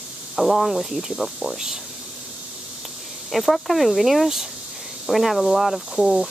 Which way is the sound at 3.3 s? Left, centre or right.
Centre.